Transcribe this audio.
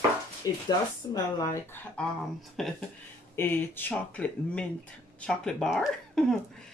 It does smell like a chocolate mint chocolate bar.